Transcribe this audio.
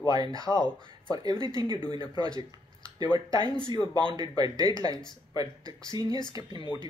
why and how for everything you do in a project. There were times we were bounded by deadlines, but the seniors kept me motivated.